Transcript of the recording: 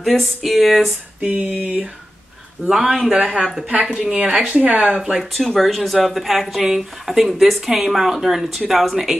This is the line that I have the packaging in. I actually have like two versions of the packaging. I think this came out during the 2008.